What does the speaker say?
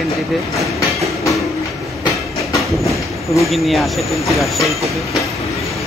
ট্রেনটিতে রুগী নিয়ে আসে ট্রেনটি রাজশাহী থেকে।